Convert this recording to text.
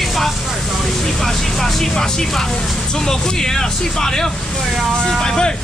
400，400，400，400，400，剩无几个啊，400了，400块。